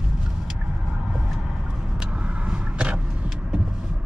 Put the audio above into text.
(no speech)